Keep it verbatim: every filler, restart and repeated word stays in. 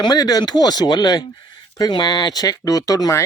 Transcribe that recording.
ยังไม่ได้เดินทั่วสวนเลย เพิ่งมาเช็คดูต้นไม้